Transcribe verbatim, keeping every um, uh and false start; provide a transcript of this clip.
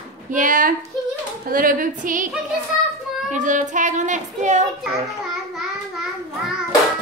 Yeah. A little boutique. Take this off, Mom. There's a little tag on that still. La, la, la, la, la.